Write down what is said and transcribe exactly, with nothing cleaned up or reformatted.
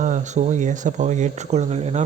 So ஏசப்பாவை ஏற்றுக்கொள்ளுங்கள். ஏன்னா.